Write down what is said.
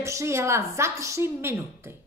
Přijela za 3 minuty.